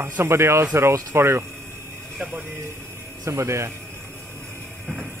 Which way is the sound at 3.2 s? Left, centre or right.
Right.